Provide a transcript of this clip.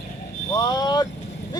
What?